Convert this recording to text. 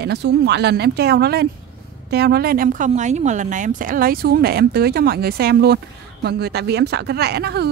Nó xuống, mọi lần em treo nó lên, treo nó lên em không ấy, nhưng mà lần này em sẽ lấy xuống để em tưới cho mọi người xem luôn. Mọi người, tại vì em sợ cái rễ nó hư.